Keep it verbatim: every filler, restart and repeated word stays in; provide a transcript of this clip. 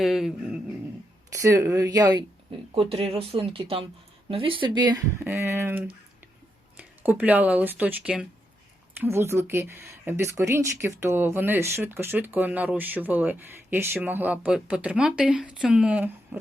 Це я котрі рослинки там нові собі е, купляла листочки, вузлики без корінчиків, то вони швидко-швидко нарощували. Я ще могла потримати в цьому.